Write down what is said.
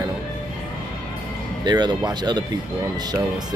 They rather watch other people on the show instead.